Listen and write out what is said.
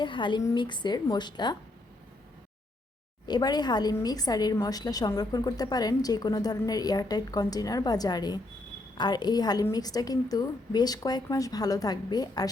হালিম মিক্সের মশলা। এবারে হালিম মিক্স আর এর মশলা সংরক্ষণ করতে পারেন যে কোনো ধরনের এয়ারটাইট কন্টেনার বা জারে। আর এই হালিম মিক্সটা কিন্তু বেশ কয়েক মাস ভালো থাকবে। আর